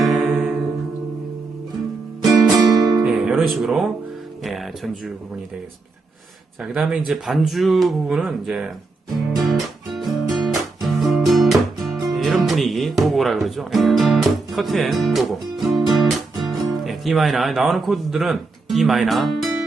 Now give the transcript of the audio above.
예, 이런 식으로 예, 전주 부분이 되겠습니다. 자, 그 다음에 이제 반주 부분은 이제 이런 분위기, 고고라 그러죠. 예, cut and go-go. 예, D minor 나오는 코드들은 D minor,